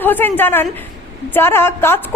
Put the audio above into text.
হোসেন জানান, যারা কাজ